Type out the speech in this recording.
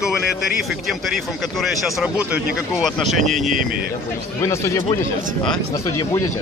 Тарифы к тем тарифам, которые сейчас работают, никакого отношения не имеют. Вы на суде будете? А? На суде будете?